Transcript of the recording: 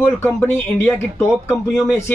Company India की top कंपनियों में से।